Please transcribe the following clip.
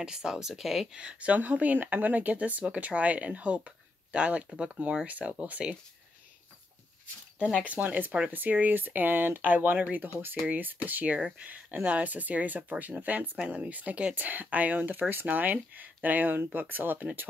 I just thought it was okay. So I'm hoping I'm going to give this book a try and hope that I like the book more, so we'll see. The next one is part of a series, and I want to read the whole series this year, and that is the series of Fortune Events by Lemony Snicket. I own the first 9, then I own books 11 to